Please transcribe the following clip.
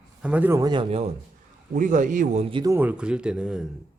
한마디로 뭐냐면 우리가 이 원기둥을 그릴 때는